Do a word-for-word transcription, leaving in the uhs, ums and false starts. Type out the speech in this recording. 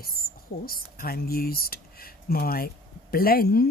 This horse, I'm used my blend.